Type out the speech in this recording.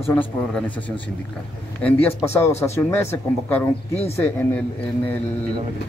Personas por organización sindical. En días pasados, hace un mes, se convocaron 15 en el